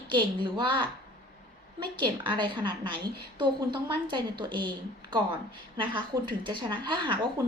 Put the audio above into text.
เก่งหรือว่า ไม่เก่งอะไรขนาดไหน ตัวคุณต้องมั่นใจในตัวเองก่อนนะคะ คุณถึงจะชนะ ถ้าหากว่าคุณ